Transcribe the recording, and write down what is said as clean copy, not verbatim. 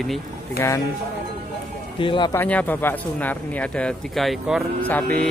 Ini dengan di lapaknya Bapak Sunar ini ada 3 ekor sapi.